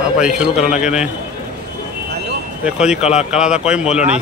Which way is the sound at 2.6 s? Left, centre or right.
Centre.